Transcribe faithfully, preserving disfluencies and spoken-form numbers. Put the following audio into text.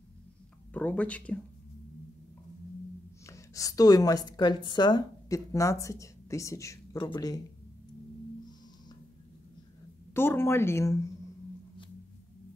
Пробочки. Стоимость кольца пятнадцать тысяч рублей. Турмалин.